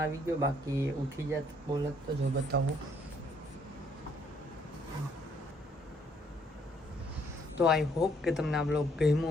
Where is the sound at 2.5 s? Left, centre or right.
Right.